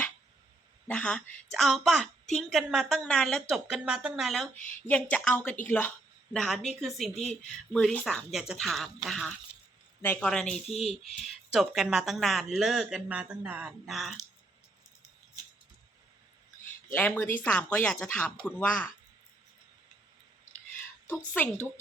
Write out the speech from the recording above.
นะคะ จะเอาป่ะ ทิ้งกันมาตั้งนานแล้วจบกันมาตั้งนานแล้ว ยังจะเอากันอีกเหรอนะคะ นี่คือสิ่งที่มือที่สามอยากจะถามนะคะ ในกรณีที่จบกันมาตั้งนานเลิกกันมาตั้งนานนะ และมือที่สามก็อยากจะถามคุณว่า ทุกสิ่งทุก